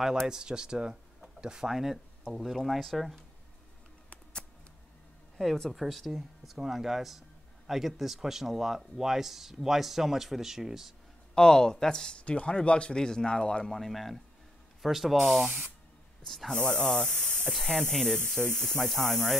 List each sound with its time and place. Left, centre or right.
0.3 s speech: centre
1.7 s speech: centre
5.7 s speech: centre
11.3 s speech: centre
13.7 s speech: centre
15.4 s speech: right
16.3 s speech: centre